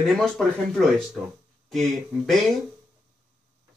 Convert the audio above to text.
Tenemos, por ejemplo, esto, que B.